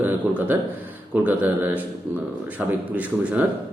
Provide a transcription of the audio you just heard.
কলকাতার সাবেক police commissioner.